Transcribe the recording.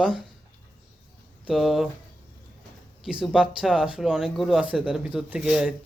তো কিছু বাচ্চা আসলে অনেক গরু আছে, তার ভিতর থেকে।